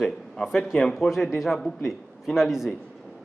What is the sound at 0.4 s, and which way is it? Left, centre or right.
A man's voice, centre.